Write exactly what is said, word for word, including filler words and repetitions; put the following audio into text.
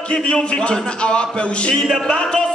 Give you victory. Bwana awape ushindi. In the battles.